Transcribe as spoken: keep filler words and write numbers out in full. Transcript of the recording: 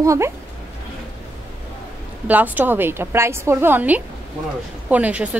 হবে, ব্লাউজটা হবে এটা। প্রাইস পড়বে অনলি পনেরোশো। পনেরোশো।